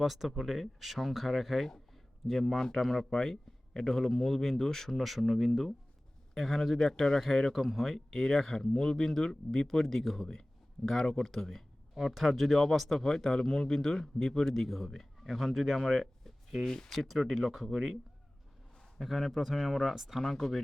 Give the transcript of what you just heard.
বাস্তব হলে সংখ্যা রেখায় যে মানটা আমরা পাই, এটা হলো মূল বিন্দু 0 0 বিন্দু। এখানে যদি একটা রেখা এরকম হয়, এই রেখার মূল বিন্দুর বিপরীত দিকে হবে, গাঢ় করতে হবে। অর্থাৎ যদি অবাস্তব হয় তাহলে মূল বিন্দুর বিপরীত দিকে হবে। এখন যদি আমরা এই চিত্রটি লক্ষ্য করি, এখানে প্রথমে আমরা স্থানাঙ্ক বের।